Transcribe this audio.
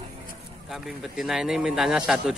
Kambing betina ini mintanya 1,5